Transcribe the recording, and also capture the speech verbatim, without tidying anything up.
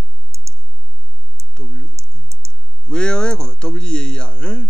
W where의 W E A R.